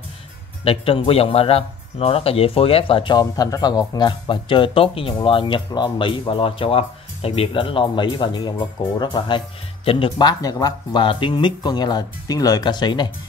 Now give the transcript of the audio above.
Đặc trưng của dòng Marantz, nó rất là dễ phối ghép và cho âm thanh rất là ngọt ngào và chơi tốt những dòng loa Nhật, loa Mỹ và loa châu Âu. Đặc biệt đánh loa Mỹ và những dòng loa cổ rất là hay. Chỉnh được bass nha các bác, và tiếng mic có nghĩa là tiếng lời ca sĩ này.